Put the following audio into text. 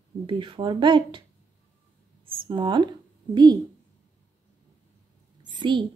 B for bat, small b. C.